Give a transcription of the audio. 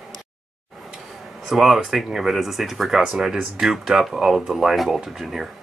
So while I was thinking of it as a safety precaution, I just gooped up all of the line voltage in here.